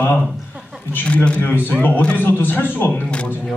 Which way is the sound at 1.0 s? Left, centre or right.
Left.